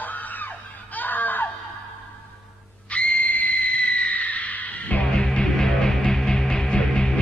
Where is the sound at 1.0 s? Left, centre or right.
Left.